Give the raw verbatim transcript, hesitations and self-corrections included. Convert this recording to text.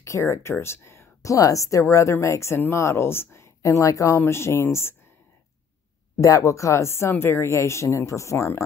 characters. Plus, there were other makes and models, and like all machines, that will cause some variation in performance.